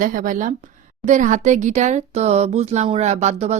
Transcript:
দেখা পাইলাম। ওদের হাতে গিটার, তো বুঝলাম ওরা বাদ্য।